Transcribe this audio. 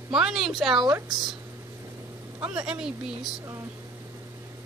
My name's Alex. I'm the ME Beast.